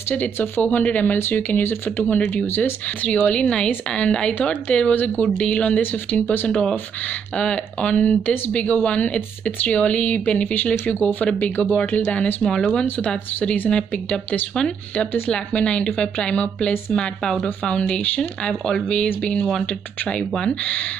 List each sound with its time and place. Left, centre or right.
0.1 s speech: left
2.3 s speech: left
3.0 s speech: centre
12.4 s speech: centre
13.4 s speech: left
13.7 s speech: centre